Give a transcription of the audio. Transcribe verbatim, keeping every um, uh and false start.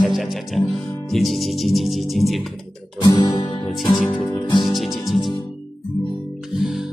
恰恰恰，叽叽叽叽叽叽叽叽，突突突突突突突，叽叽突突突，叽叽叽叽。